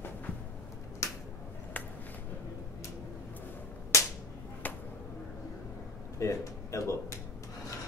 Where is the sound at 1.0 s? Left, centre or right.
Left.